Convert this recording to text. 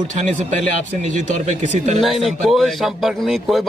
उठाने से पहले आपसे निजी तौर पे किसी तरह नहीं, कोई संपर्क नहीं, कोई।